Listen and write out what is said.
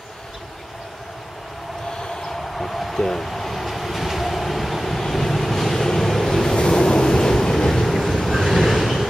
Putain.